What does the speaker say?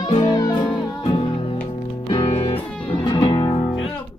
(no speech)